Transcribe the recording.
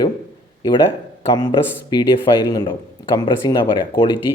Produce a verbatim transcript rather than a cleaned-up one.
ഇവിടെ compress P D F file എന്നുണ്ടാവും. Compressing എന്നാ പറയുക, ക്വാളിറ്റി.